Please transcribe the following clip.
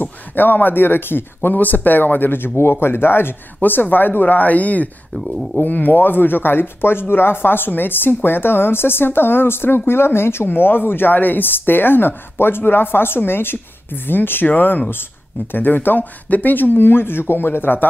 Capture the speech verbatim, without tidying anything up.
É uma madeira que, quando você pega uma madeira de boa qualidade, você vai durar aí, um móvel de eucalipto pode durar facilmente cinquenta anos, sessenta anos, tranquilamente. Um móvel de área externa pode durar facilmente vinte anos, entendeu? Então, depende muito de como ele é tratado.